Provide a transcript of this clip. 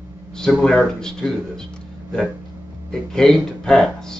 Similarities to this, that it came to pass.